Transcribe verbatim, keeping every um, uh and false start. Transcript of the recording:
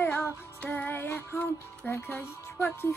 All stay at home because you work too.